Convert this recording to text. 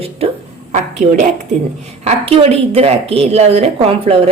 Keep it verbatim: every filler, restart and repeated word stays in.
ಅಷ್ಟು ಅಕ್ಕಿ ಹುಡಿ ಹಾಕ್ತೀನಿ. ಅಕ್ಕಿ ಹುಡಿ ಇದ್ದರೆ ಹಾಕಿ, ಇಲ್ಲಾಂದರೆ ಕಾರ್ನ್ಫ್ಲವರ್.